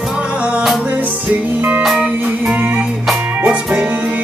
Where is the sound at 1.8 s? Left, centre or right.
Centre.